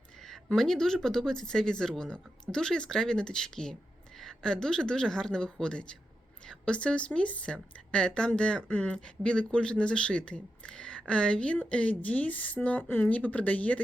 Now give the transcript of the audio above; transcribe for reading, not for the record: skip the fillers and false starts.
Мені дуже подобається цей візерунок, дуже яскраві ниточки, дуже-дуже гарно виходить. Ось це ось місце, там, де білий колір не зашитий, він дійсно ніби придає.